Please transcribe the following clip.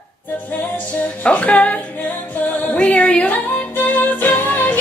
Okay. We hear you.